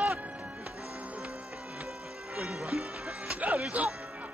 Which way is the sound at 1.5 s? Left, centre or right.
Centre.